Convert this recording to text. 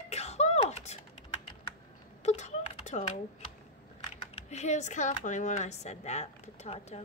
Caught! Potato. It was kind of funny when I said that. Potato.